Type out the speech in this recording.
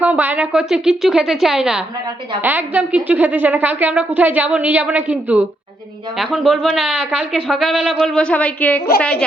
বায়না করছে, কিচ্ছু খেতে চায় না, একদম কিচ্ছু খেতে চায় না। কালকে আমরা কোথায় যাব নিয়ে যাবো না কিন্তু, এখন বলবো না, কালকে সকালবেলা বলবো সবাইকে কোথায়।